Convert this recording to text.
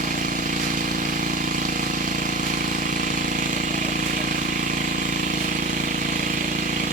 (no speech)